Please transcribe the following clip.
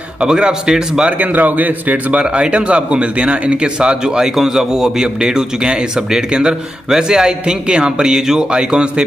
अब अगर आप स्टेटस बार के अंदर आओगे, status bar items आपको मिलती है ना, इनके साथ जो आइकॉन्स है वो अभी अपडेट हो चुके हैं इस अपडेट के अंदर। वैसे I think यहाँ पर ये जो आइकॉन्स थे।